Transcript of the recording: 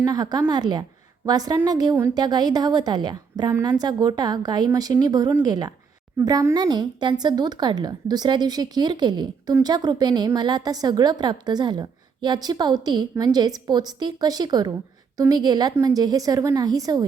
हाका मारल्या. वासरांना घेऊन त्या गायी धावत आल्या. ब्राह्मणांचा गोठा गायी म्हशींनी भरून गेला. ब्राह्मणाने त्यांचं दूध काढलं. दुसऱ्या दिवशी खीर केली. तुमच्या कृपेने मला आता सगळं प्राप्त झालं. याची पावती म्हणजेच पोचती कशी करू? तुम्ही गेलात म्हणजे हे सर्व नाहीसं होईल.